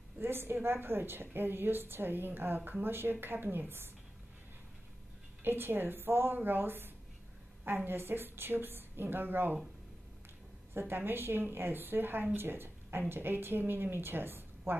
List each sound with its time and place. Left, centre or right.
0.2 s a woman's voice: right
5.4 s a woman's voice: right
10.7 s a woman's voice: right